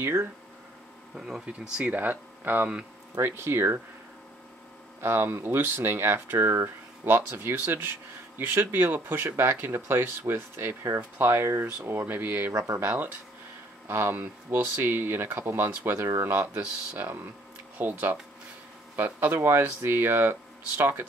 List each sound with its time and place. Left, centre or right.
0.0 s speech: right
1.1 s speech: centre
2.0 s speech: right
3.2 s speech: right
5.0 s speech: right
13.8 s speech: right
16.5 s speech: right